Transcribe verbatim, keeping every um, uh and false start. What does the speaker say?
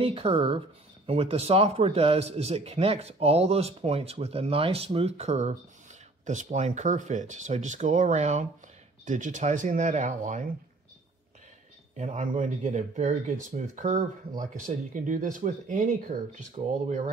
Curve, and what the software does is it connects all those points with a nice smooth curve, the spline curve fit. So I just go around digitizing that outline, and I'm going to get a very good smooth curve. And like I said, you can do this with any curve. Just go all the way around.